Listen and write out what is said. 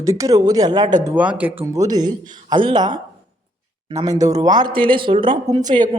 திக்ரை ஓதி அல்லாட்ட துவா கேட்கும்போது அல்லாஹ் நம்ம இந்த ஒரு வார்த்தையிலே சொல்கிறோம், குன் ஃபயகுன்.